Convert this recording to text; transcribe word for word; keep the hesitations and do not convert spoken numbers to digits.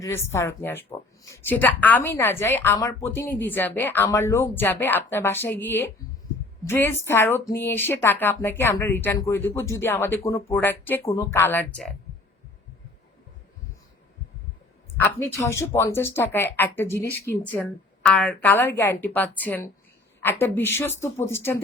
Dress ফেরত নিয়ে আসবো। সেটা আমি না যাই, আমার প্রতিনিধি যাবে, আমার লোক যাবে আপনার বাসায় গিয়ে ড্রেস ফেরত নিয়ে এসে টাকা আপনাকে আমরা রিটার্ন করে দেবো, যদি আমাদের কোনো প্রোডাক্টে কোনো কালার যায়। আপনি ছয়শো পঞ্চাশ টাকায় একটা জিনিস কিনছেন আর কালার গ্যারান্টি পাচ্ছেন একটা বিশ্বস্ত প্রতিষ্ঠান।